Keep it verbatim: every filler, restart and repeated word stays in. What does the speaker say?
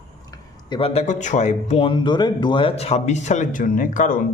এবার দেখো ছয়, বন্দরের দু হাজার ছাব্বিশ সালের জন্যে, কারণ।